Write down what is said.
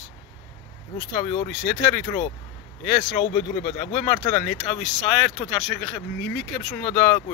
რუსთავი 2-ის ეთერით, რომ ეს რა უბედურება დაგვემართა და ნეტავი საერთოდ არ შეგეხებ, მიმიკებს უნდა დააკვირდეთ.